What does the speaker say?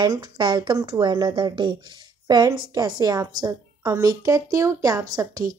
And welcome to another day. Friends, कैसे आप सब? उम्मीद करती हूँ कि आप सब ठीक।